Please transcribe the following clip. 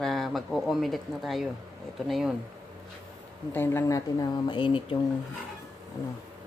Mag-o-omelette na tayo. Ito na yun. Hintayin lang natin na mainit yung ano.